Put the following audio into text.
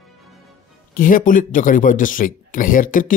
Ki heh pulit jong ka Ri Bhoi District ki la hiar kyrkieh.